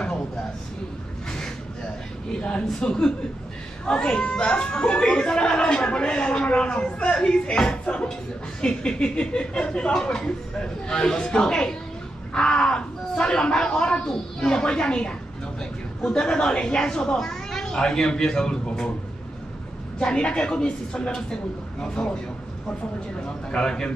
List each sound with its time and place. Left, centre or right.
2.4 s speech: centre
20.0 s speech: left
23.5 s speech: centre